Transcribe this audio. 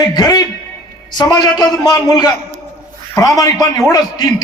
एक गरीब समाजातला मुलगा प्रामाणिकपण एवढंच तीन.